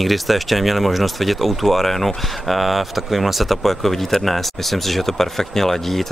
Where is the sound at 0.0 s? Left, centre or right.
Centre.